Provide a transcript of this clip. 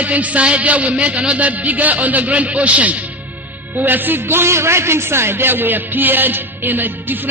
Inside there we met another bigger underground ocean. We were still going right inside there, we appeared in a different